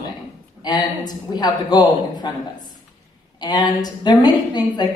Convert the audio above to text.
And we have the goal in front of us. And there are many things I